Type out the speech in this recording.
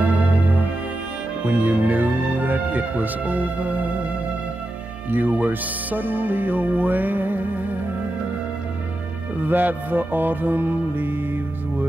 When you knew that it was over, you were suddenly aware that the autumn leaves were.